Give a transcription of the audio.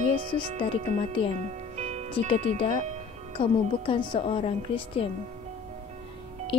Yesus dari kematian. Jika tidak, kamu bukan seorang Kristian.